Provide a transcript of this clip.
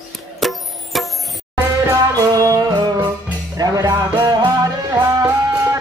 Rama Rama Rama Hare Hare.